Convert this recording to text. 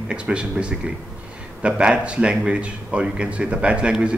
Expression basically. The batch language, or you can say the batch language.